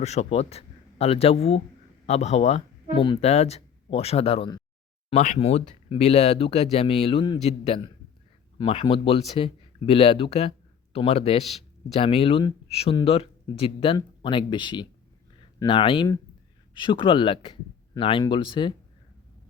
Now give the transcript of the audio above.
শপথ, আল জাউউ আবহাওয়া, মুমতাজ অসাধারণ। মাহমুদ বিলাদুকা জামিলুন জিদ্দান। মাহমুদ বলছে, বিলাদুকা তোমার দেশ, জামিলুন সুন্দর, জিদ্দান অনেক বেশি। নাইম শুক্রাল্লাক। নাইম বলছে,